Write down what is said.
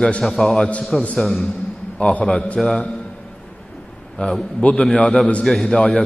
Shafoatchi qilsin oxiratga. Bu dunyoda bizga hidoyat.